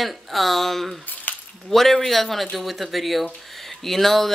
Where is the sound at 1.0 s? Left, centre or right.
Left.